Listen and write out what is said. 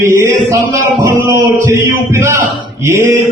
ఏ సందర్భంలో చెయ్యూపినా ఏ.